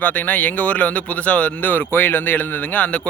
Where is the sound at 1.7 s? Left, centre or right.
Left.